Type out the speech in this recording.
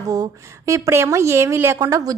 ఇప్పుడేమో ఏమీ లేకుండా.